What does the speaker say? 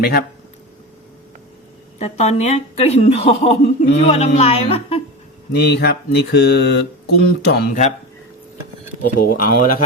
ไหมครับ แต่ตอนเนี้ยกลิ่นหอมยั่วน้ำลายมาก นี่ครับ นี่คือกุ้งจ่อมครับ โอ้โห เอาแล้วครับ